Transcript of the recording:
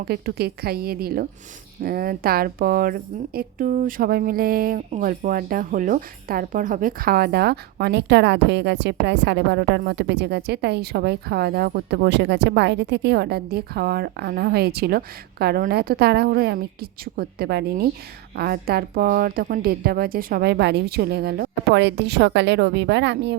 আমাকে একটু কেক খাইয়ে দিল। তারপর একটু সবাই মিলে গল্প আড্ডা হলো। তারপর হবে খাওয়া দাওয়া। অনেকটা রাত হয়ে গেছে, প্রায় 12:30টার মতো বেজে গেছে, তাই সবাই খাওয়া দাওয়া করতে বসে গেছে। বাইরে থেকেই অর্ডার দিয়ে খাওয়ার আনা হয়েছিল, কারণ এত তাড়াহুড়োয় আমি কিচ্ছু করতে পারিনি। আর তারপর তখন 1:30 বাজে, সবাই বাড়িও চলে গেল। পরের দিন সকালে রবিবার আমি।